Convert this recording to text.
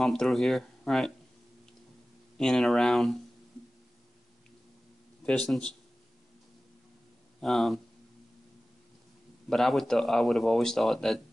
Pump through here, right? In and around pistons. But I would have always thought that